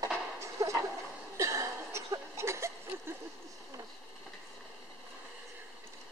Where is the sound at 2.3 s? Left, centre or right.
Right.